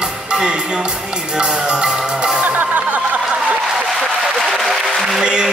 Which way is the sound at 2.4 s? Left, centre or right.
Right.